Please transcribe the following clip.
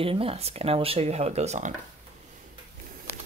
Mask, and I will show you how it goes on.